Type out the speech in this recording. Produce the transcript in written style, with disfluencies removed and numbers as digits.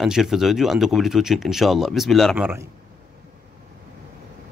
and share for the video and complete watching ان شاء الله. بسم الله الرحمن الرحيم.